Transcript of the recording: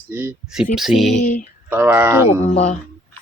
14 แต่ว่า ธูปบ่